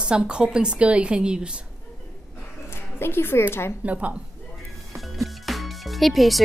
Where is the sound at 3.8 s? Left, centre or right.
Right.